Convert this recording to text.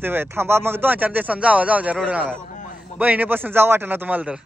ते बाई, थांबा मग 2-4 दिवसांनी जावा, जाऊ द्या, रडू नका. बहिणीपासून जाऊ वाटेना तुम्हाला तर.